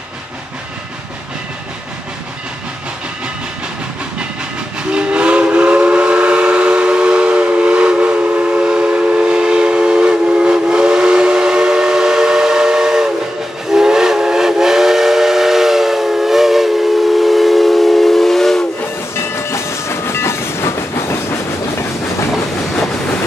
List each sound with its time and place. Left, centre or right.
4.9 s train: centre
13.7 s steam whistle: centre
19.1 s train: left